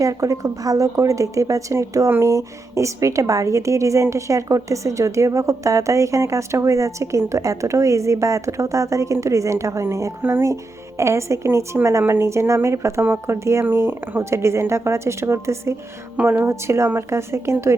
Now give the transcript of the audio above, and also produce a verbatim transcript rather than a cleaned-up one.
Share করে খুব ভালো করে দেখতেই পাচ্ছেন, একটু আমি স্পিডটা বাড়িয়ে দিয়ে ডিজাইনটা শেয়ার করতেছি, যদিও বা খুব তাড়াতাড়ি এখানে কাজটা হয়ে যাচ্ছে, কিন্তু এতটাও ইজি বা এতটাও তাড়াতাড়ি কিন্তু ডিজাইনটা হয় নাই। এখন আমি এস এঁকে নিচ্ছি, মানে আমার নিজের নামের প্রথম অক্ষর দিয়ে আমি হচ্ছে ডিজাইনটা করার চেষ্টা করতেছি, মনে হচ্ছিল আমার কাছে, কিন্তু।